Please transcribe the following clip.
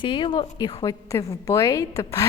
Тіло, і хоч ти вбий, тепер.